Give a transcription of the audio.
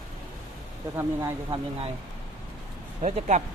จะทำยังไง จะทำยังไง แล้วจะกลับ